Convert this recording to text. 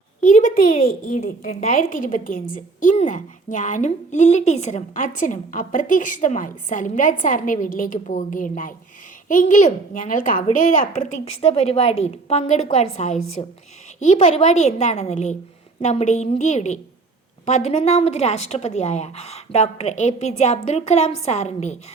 27/7/2025 ഇന്ന് ഞാനും ലില്ലി ടീച്ചറും അച്ഛനും അപ്രതീക്ഷിതമായി സലിംരാജ് സാറിന്റെ വീട്ടിലേക്ക് പോവുകയുണ്ടായി. എങ്കിലും ഞങ്ങൾക്ക് അവിടെ ഒരു അപ്രതീക്ഷിത പരിപാടിയിൽ പങ്കെടുക്കുവാൻ സാധിച്ചു. ഈ പരിപാടി എന്താണെന്നല്ലേ? നമ്മുടെ ഇന്ത്യയുടെ 11-ാമത് രാഷ്ട്രപതിയായ doctor APJ Abdul Kalam സാറിന്റെ.